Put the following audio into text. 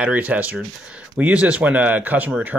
Battery tester. We use this when a customer returns.